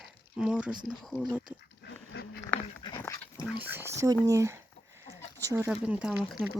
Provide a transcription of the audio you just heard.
Морозно, холодно. Ось сьогодні, вчора бентамок не було.